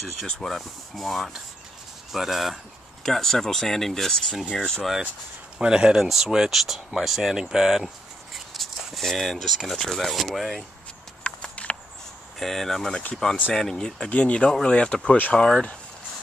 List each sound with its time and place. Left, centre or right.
0.5 s speech: centre
3.0 s speech: centre
5.6 s speech: centre
11.3 s horse: left
12.4 s speech: centre